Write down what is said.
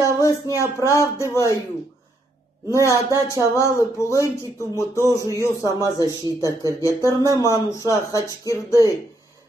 Čhaves не оправдываю. Ne, ada čhavale po lenti tumo тоже, jo самозащита kerďa. Terne manuša, hačkirde.